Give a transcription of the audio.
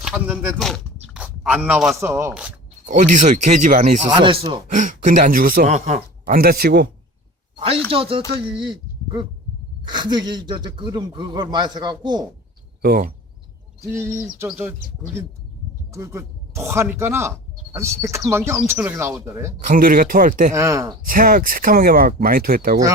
탔는데도 안 나왔어. 어디서? 개집 안에 있었어? 안 했어. 근데 안 죽었어? 어. 안 다치고? 아니, 가득이, 끄름 그걸 마셔갖고, 어. 그게, 토하니까나 아주 새까만 게 엄청나게 나오더래. 강돌이가 토할 때? 어. 새카맣게 막 많이 토했다고?